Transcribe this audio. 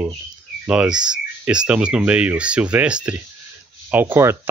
Nós estamos no meio silvestre, ao cortar